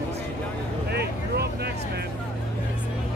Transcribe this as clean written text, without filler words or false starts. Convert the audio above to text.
Hey, you're up next, man.